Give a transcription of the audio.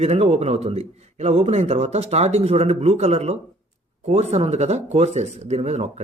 విధంగా ఓపెన్ అవుతుంది. ఇలా ఓపెన్ అయిన తర్వాత స్టార్టింగ్ చూడండి, బ్లూ కలర్లో కోర్స్ అని ఉంది కదా, కోర్సెస్, దీని మీద నొక్కండి.